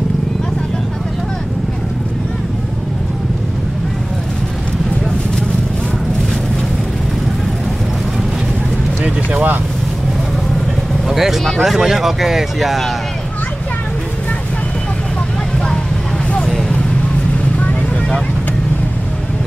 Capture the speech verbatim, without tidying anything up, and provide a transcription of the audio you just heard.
Ini Cisewa. Oke, udah semuanya. Oke, siap. Nih. Kecap.